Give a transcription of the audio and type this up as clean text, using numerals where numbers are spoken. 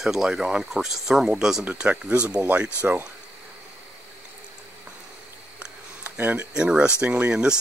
Headlight on. Of course, the thermal doesn't detect visible light, so. And interestingly, in this